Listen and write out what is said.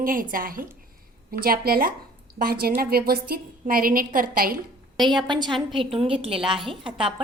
घ्यायचं आहे, म्हणजे आपल्याला भाज्यांना व्यवस्थित मॅरिनेट करता येईल. दही आपण छान फेटून घेतलेलं आहे. आता आपण